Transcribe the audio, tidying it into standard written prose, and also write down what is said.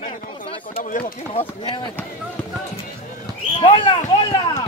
¡Bola, bola!